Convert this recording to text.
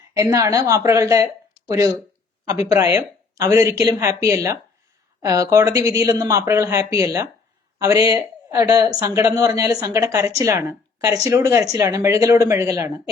എന്നാണ് മാപ്രകളുടെ ഒരു അഭിപ്രായം. അവരൊരിക്കലും ഹാപ്പിയല്ല. കോടതി വിധിയിലൊന്നും മാപ്രകൾ ഹാപ്പിയല്ല. അവരുടെ സങ്കടം എന്ന് പറഞ്ഞാൽ സങ്കട കരച്ചിലാണ്, കരച്ചിലോട് കരച്ചിലാണ്, മെഴുകലോട് മെഴുകലാണ്.